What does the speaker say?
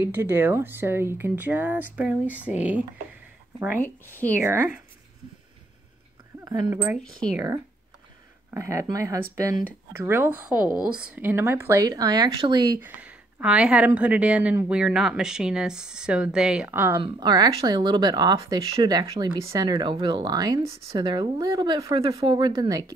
To do, so you can just barely see right here and right here. I had my husband drill holes into my plate. I had him put it in, and we're not machinists, so they are actually a little bit off. They should actually be centered over the lines, so they're a little bit further forward than they